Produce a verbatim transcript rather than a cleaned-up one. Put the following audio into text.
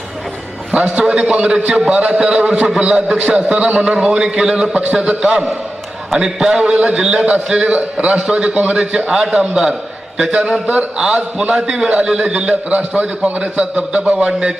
राष्ट्रवादी काँग्रेसचे बारा तेरा वर्ष जिल्हाध्यक्ष असताना मनोहर भाऊंनी केलेलं पक्षाचं काम आणि त्यावेळेला जिल्ह्यात असलेले राष्ट्रवादी काँग्रेसचे आठ आमदार, त्याच्यानंतर आज पुन्हा ती वेळ आलेल्या जिल्ह्यात राष्ट्रवादी काँग्रेसचा दबदबा वाढण्याची.